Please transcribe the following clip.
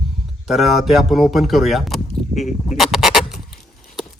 तर ते आपण ओपन करूया.